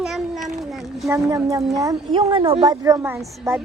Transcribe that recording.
Nam, nam, nam. Nam, nam, nam, nam. Yung ano, Bad Romance. Bad.